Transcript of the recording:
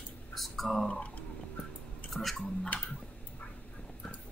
Let's go. First golden apple.